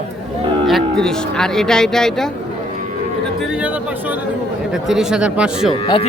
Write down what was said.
31। আর এটা এটা এটা এটা 30,500 হলে দিব। এটা 30,500।